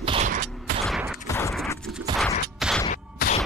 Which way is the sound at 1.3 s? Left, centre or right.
Centre.